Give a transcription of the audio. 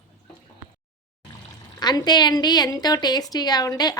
అంతే అండి, ఎంతో టేస్టీగా ఉండే.